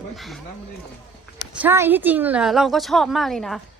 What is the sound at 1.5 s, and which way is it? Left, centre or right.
Speech, centre.